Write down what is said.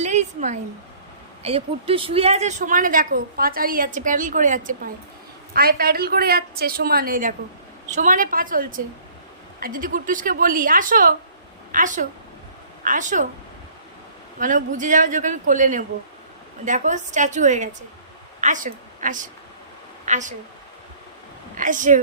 Smile. এই যে কুট্টু শুয়ে আছে সমানে, দেখো পা চালিয়ে যাচ্ছে, প্যাডেল করে যাচ্ছে, পায়ে পায়ে প্যাডেল করে যাচ্ছে সমানে, দেখো সমানে পা চলছে। আর যদি কুট্টুসকে বলি আসো আসো আসো, মানে ও বুঝে যাবে যে ওকে আমি কোলে নেবো। দেখো স্ট্যাচু হয়ে গেছে। আসো আসো আসো আসো।